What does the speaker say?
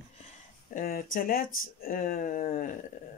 ثلاث.